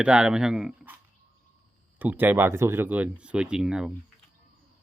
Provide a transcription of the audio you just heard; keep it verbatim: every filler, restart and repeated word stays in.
ต้าแล้วมันช่าง ถูกใจบ่าวที่โซ่เหลือเกิน สวยจริงนะครับผม